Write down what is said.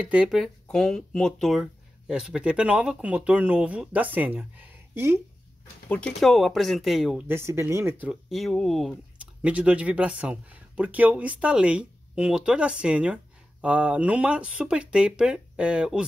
Taper com motor Super Taper nova, com motor novo da Senior. E por que que eu apresentei o decibelímetro e o medidor de vibração? Porque eu instalei um motor da Senior numa Super Taper